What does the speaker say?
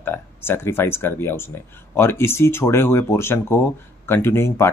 है, सेक्रीफाइस कर दिया उसने, और इसी छोड़े हुए पोर्शन को कंटिन्यूइंग।